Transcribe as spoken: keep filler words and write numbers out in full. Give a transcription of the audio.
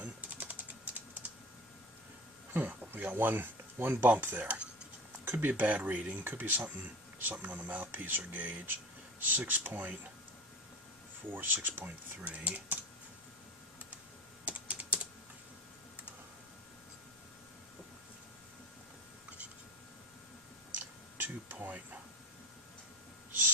Huh, we got one, one bump there. Could be a bad reading, could be something, something on the mouthpiece or gauge. six point four, six point three. two point.